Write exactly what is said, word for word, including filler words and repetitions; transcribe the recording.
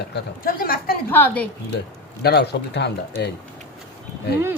কথা। সবজি মাঝখানে দি। হ্যাঁ দে। দে। দাঁড়াও, সবজি ঠান্ডা। এই এই।